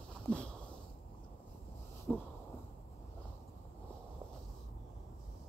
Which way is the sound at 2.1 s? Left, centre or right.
Centre.